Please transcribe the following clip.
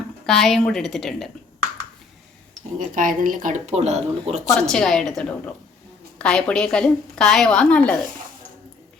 കായം കൂടി എടുത്തിട്ടുണ്ട്. ഭയങ്കര കായതിൽ കടുപ്പമുള്ളത്, അതുകൊണ്ട് കുറച്ച് കായ എടുത്തിട്ടുള്ളൂ. കായപ്പൊടിയേക്കാളും കായവാ നല്ലത്.